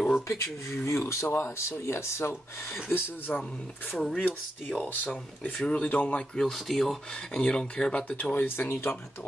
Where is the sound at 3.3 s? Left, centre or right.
Centre.